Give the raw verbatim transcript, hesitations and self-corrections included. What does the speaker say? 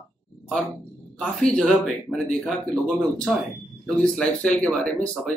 और काफ़ी जगह पे मैंने देखा कि लोगों में उत्साह है, लोग इस लाइफस्टाइल के बारे में समझ।